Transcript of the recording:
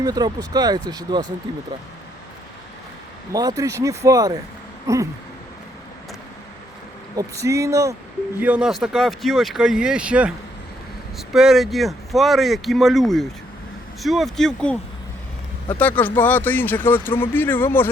Опускається ще 2 см. Матричні фари. Опційно є у нас така автівочка, є ще спереді фари, які малюють. Цю автівку, а також багато інших електромобілів ви можете.